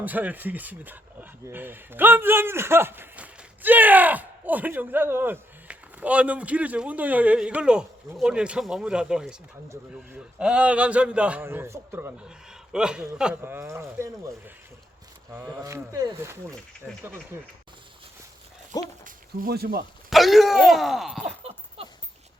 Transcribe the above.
감사를 드리겠습니다. 어떻게 감사합니다. 예! 오늘 영상은 너무 길어져. 운동이 이걸로 오늘 영상 마무리하도록 하겠습니다. 반절을 여기 아, 감사합니다. 쏙 들어간대. 그래서 이렇게 해서 딱 빼는 거야 이거. 내가 힘 빼야 돼 손을. 힘 빼고 이렇게. 두 번씩만.